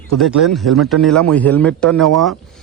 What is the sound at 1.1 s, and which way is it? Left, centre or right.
Speech, right.